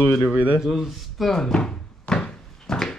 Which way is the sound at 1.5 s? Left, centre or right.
Centre.